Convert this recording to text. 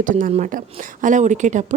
అనమాట. అలా ఉడికేటప్పుడు.